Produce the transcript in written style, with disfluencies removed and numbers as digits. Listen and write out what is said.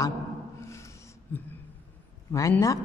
وعندنا.